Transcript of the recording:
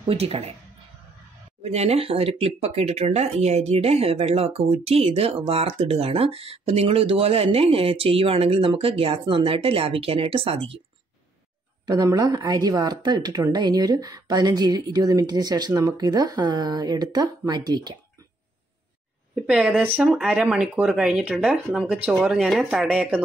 ഊറ്റിക്കളയാം. അപ്പോൾ ഞാൻ ഒരു ക്ലിപ്പൊക്കെ ഇട്ടിട്ടുണ്ട്. ഈ അരിയുടെ വെള്ളമൊക്കെ ഊറ്റി ഇത് വാർത്തിടുകയാണ്. അപ്പോൾ നിങ്ങൾ ഇതുപോലെ തന്നെ ചെയ്യുവാണെങ്കിൽ നമുക്ക് ഗ്യാസ് നന്നായിട്ട് ലാഭിക്കാനായിട്ട് സാധിക്കും. ഇപ്പോൾ നമ്മൾ അരി വാർത്ത് ഇട്ടിട്ടുണ്ട്. ഇനിയൊരു 15-20 മിനിറ്റിന് ശേഷം നമുക്കിത് എടുത്ത് മാറ്റി വയ്ക്കാം. ഇപ്പോൾ ഏകദേശം അരമണിക്കൂർ കഴിഞ്ഞിട്ടുണ്ട്. നമുക്ക് ചോറ് ഞാൻ തടയൊക്കെ